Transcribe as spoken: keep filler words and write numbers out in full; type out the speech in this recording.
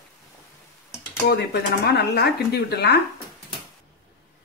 போதும். இப்போ இதை நம்ம நல்லா கிண்டி விட்டுடலாம்.